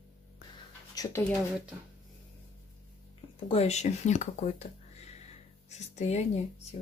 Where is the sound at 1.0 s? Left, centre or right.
Centre.